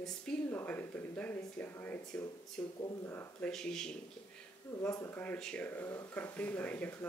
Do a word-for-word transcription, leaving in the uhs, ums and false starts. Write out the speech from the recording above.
Спільно, а відповідальність лягає ціл, цілком на плечі жінки. Ну, власне кажучи, картина, як на